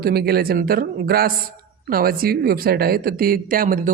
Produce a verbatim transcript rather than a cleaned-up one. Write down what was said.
तुम्ही गेल्याच्यानंतर ग्रास नावाची वेबसाईट आहे, तर ती त्यामध्ये.